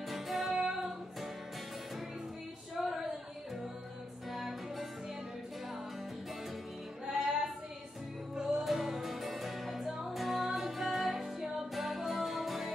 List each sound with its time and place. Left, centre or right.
0.1 s music: centre
0.5 s music: centre
0.7 s music: centre
2.7 s a sound: centre
4.3 s music: centre
7.1 s female singing: centre
8.6 s music: centre